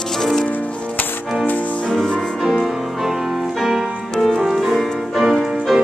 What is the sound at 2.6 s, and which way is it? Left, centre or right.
Music, centre.